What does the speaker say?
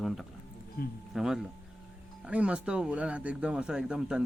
करून टाकला, समजलं? आणि मस्त बोला ना, एकदम असं एकदम.